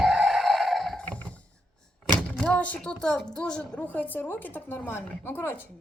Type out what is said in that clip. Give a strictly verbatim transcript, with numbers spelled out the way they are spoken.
У нього ще тут а, дуже рухаються руки так нормально. Ну, коротше.